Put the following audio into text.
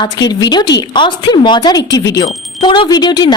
আজকের ভিডিওটি অস্থির মজার একটি ভিডিও। পুরো ভিডিওটি।